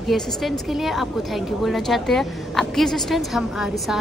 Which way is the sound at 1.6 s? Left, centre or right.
Centre.